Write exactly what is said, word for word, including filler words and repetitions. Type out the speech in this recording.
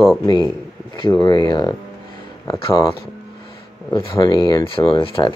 Helped me cure a, uh, a cough with honey and some other type.